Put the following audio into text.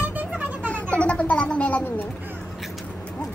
So, doon napunta lahat ng melanin eh.